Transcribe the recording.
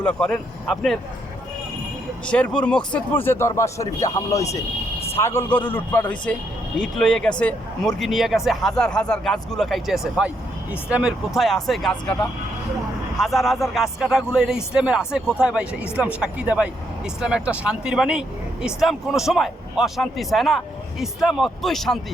করেন। আপনার শেরপুর মুকসুদপুর যে দরবার শরীফ যে হামলা হয়েছে, ছাগল গরু লুটপাট হয়েছে, ইট লইয়ে গেছে, মুরগি নিয়ে গেছে, হাজার হাজার গাছগুলো কাইটে আছে। ভাই, ইসলামের কোথায় আছে গাছ কাটা? হাজার হাজার গাছ কাটাগুলো এটা ইসলামের আছে কোথায় ভাই? ইসলাম সাক্ষী দেয় ভাই। ইসলাম একটা শান্তির বাণী। ইসলাম কোনো সময় অশান্তি চায় না, ইসলাম অত্যই শান্তি।